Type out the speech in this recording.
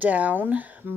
down.